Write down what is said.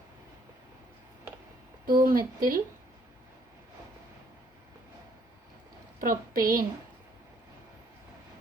2 methyl propane.